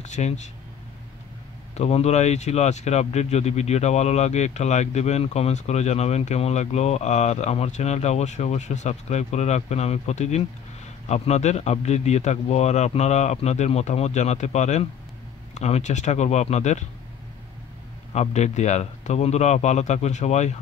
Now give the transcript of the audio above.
Exchange. তো বন্ধুরা, এই ছিল আজকের আপডেট। যদি ভিডিওটা ভালো লাগে একটা লাইক দেবেন, কমেন্টস করে জানাবেন কেমন লাগলো, আর আমার চ্যানেলটা অবশ্যই অবশ্যই সাবস্ক্রাইব করে রাখবেন। আমি প্রতিদিন আপনাদের আপডেট দিয়ে থাকবো, আর আপনারা আপনাদের মতামত জানাতে পারেন, আমি চেষ্টা করব আপনাদের আপডেট দেওয়ার। তো বন্ধুরা, ভালো থাকবেন সবাই।